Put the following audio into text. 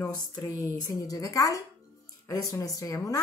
Nostri segni zodiacali. Adesso ne estraiamo un